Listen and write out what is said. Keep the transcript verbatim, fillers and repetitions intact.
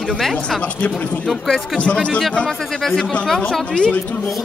Kilomètres. Donc est-ce que tu peux nous dire comment ça s'est passé pour toi aujourd'hui?